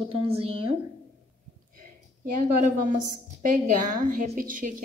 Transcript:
Botãozinho. E agora, vamos pegar, repetir aqui.